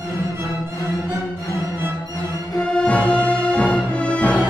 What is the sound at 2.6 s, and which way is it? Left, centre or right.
Music, centre.